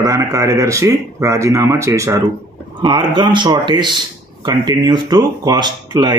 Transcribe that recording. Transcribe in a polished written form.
ప్రధాన కార్యదర్శి రాజీనామా చేశారు. Organ shortage continues to cost.